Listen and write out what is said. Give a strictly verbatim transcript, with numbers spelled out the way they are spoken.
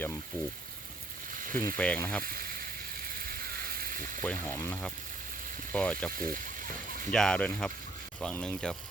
ยมปลูก ครึ่งแปลงนะครับ ปลูกกล้วยหอมนะครับ ก็จะปลูก หญ้าด้วยนะครับ ฝั่งหนึ่งจะ